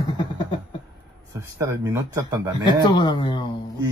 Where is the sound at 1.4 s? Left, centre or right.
Centre.